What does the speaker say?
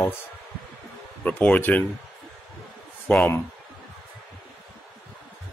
Reporting from.